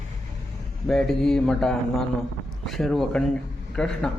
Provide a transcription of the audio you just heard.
ಬ್ಯಾಡಗಿ ಮಠ ನಾನು ಸೇರುವ ಕೃಷ್ಣ.